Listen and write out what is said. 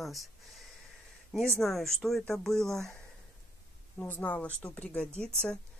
Не знаю, что это было, но знала, что пригодится.